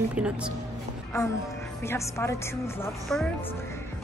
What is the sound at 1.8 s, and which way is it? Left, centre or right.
Speech, centre.